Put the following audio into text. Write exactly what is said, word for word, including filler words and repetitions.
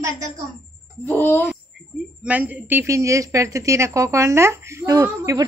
బద్ధకం. మంచి టిఫిన్ చేసి పెడితే తినకోకుండా నువ్వు ఇప్పుడు.